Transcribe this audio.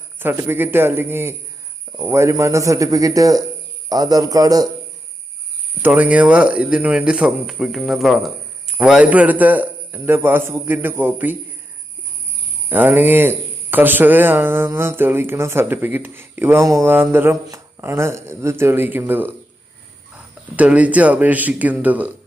Certificate അല്ലെങ്കിൽ വരുമാന certificate, Aadhaar card തുടങ്ങിയവ ഇതിനു വേണ്ടി സമർപ്പിക്കുന്നതാണ്. വായ്പ എടുത്ത എന്റെ പാസ്ബുക്കിന്റെ കോപ്പി അല്ലെങ്കിൽ കർഷകയാണെന്ന് തെളിയിക്കുന്ന സർട്ടിഫിക്കറ്റ്, ഇവ മുഖാന്തരം ആണ് ഇത് തെളിയിക്കേണ്ടത്, തെളിയിച്ച് അപേക്ഷിക്കേണ്ടത്.